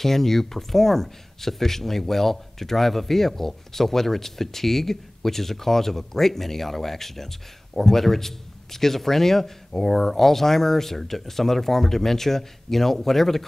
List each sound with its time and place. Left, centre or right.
0.0 s speech: centre